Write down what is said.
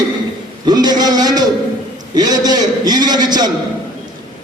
2 ఎకరాల ల్యాండ్ ఏదైతే ఈదుగాకి ఇచ్చాను.